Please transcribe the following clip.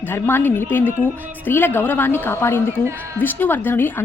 ధర్మాన్ని నిలిపేందుకు, స్త్రీల గౌరవాన్ని కాపాడేందుకు విష్ణువర్ధనుని.